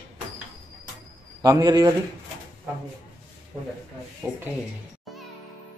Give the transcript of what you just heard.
काम नहीं कर रही वाली? काम नहीं। ओके।